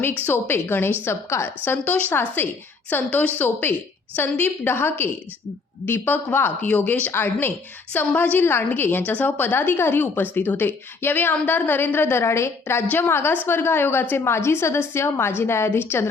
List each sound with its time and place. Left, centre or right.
0.0 s a woman's voice: left
1.7 s a woman's voice: left
7.9 s a woman's voice: left